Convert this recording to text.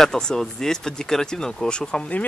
Прятался вот здесь под декоративным кожухом.